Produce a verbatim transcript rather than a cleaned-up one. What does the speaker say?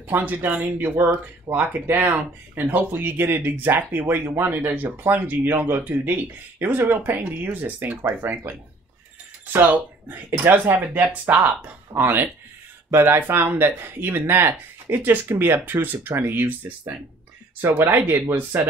Plunge it down into your work, lock it down, and hopefully you get it exactly where you want it as you're plunging. You don't go too deep. It was a real pain to use this thing, quite frankly. So it does have a depth stop on it, but I found that even that, it just can be obtrusive trying to use this thing. So what I did was set